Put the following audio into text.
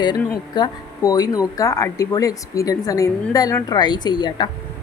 നോക്കുക, പോയി നോക്കുക. അടിപൊളി എക്സ്പീരിയൻസ് ആണ്. എന്തായാലും ട്രൈ ചെയ്യുക കേട്ടോ.